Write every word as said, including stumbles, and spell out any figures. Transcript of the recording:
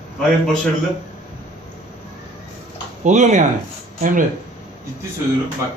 Gayet başarılı. Oluyor mu yani? Emre? Ciddi söylüyorum bak.